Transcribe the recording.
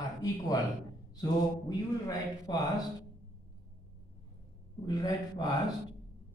Are equal. So we will write first.